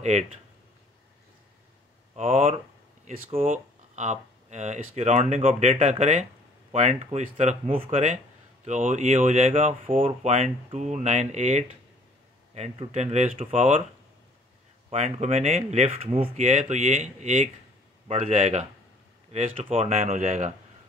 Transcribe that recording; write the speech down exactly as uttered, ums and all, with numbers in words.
eight और इसको आप इसकी rounding of data करें, पॉइंट को इस तरफ मूव करें तो ये हो जाएगा four point two nine eight into ten raise to power, point को मैंने लेफ़्ट मूव किया है तो ये एक बढ़ जाएगा, raise to power nine हो जाएगा।